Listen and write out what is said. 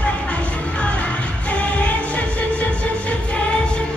ไปฉันพอละเทฉันฉันฉันฉันฉันเทฉัน